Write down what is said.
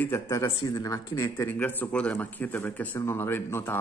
A Terrasini delle macchinette, ringrazio quello delle macchinette perché se no non l'avrei notato.